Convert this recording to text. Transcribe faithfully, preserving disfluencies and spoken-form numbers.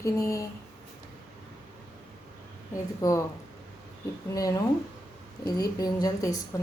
ఇదిగో ఇప్పుడు నేను ఇది బ్రింజల్ తీసుకున్నాను.